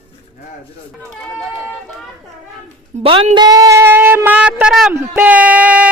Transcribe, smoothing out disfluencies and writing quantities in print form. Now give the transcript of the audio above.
Vande Mataram.